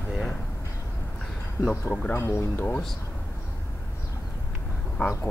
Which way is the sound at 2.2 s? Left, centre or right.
Left.